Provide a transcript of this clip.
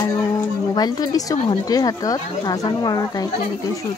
আৰু মোবাইলটো দিছোঁ ভণ্টিৰ হাতত, নাজানো আৰু তাই কেনেকৈ শ্বুট।